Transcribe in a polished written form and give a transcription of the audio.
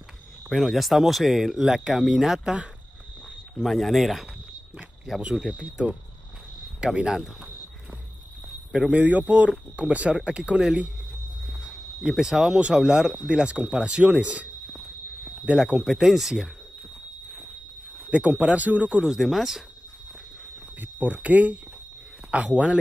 Bueno, ya estamos en la caminata mañanera. Llevamos un tiempito caminando. Pero me dio por conversar aquí con Eli y empezábamos a hablar de las comparaciones, de la competencia, de compararse uno con los demás. ¿Y por qué a Juana le